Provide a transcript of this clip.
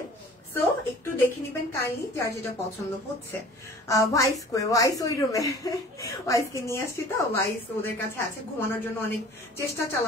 So একটু দেখে নিবেন কাইন্ডলি যার যেটা পছন্দ হচ্ছে। ওয়াইস কই? ওয়াইস ওই রুমে, ওয়াইসকে নিয়ে আসছি তো, ওয়াইস ওদের কাছে আছে, ঘুমানোর জন্য অনেক চেষ্টা চালা।